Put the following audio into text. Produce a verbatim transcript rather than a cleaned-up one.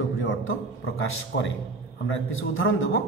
অর্থ প্রকাশ করে। আমরা কিছু উদাহরণ দেব।